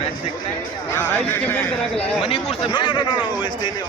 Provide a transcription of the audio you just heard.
Manipur से? No, we stay in.